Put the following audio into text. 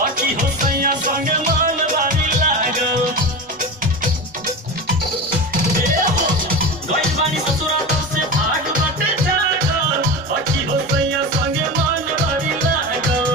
सखी हो सैया संगे मन बारी लागल। ए हो, गइल बानी ससुरा तब से भाग बाटे जागल, सखी हो सैया संगे मन बारी लागल।